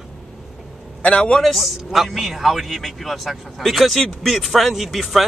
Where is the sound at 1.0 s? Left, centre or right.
Left.